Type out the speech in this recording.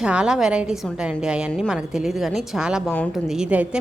చాలా వెరైటీస్ ఉంటాయండి, అవన్నీ మనకు తెలియదు కానీ చాలా బాగుంటుంది. ఇదైతే.